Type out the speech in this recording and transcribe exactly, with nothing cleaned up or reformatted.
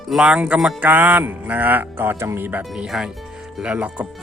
รางกรรมการนะฮะก็จะมีแบบนี้ให้ แล้วเราก็